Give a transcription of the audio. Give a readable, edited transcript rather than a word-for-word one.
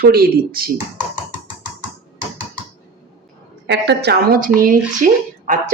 ছড়িয়ে দিচ্ছি। একটা চামচ নিয়ে নিচ্ছি আর।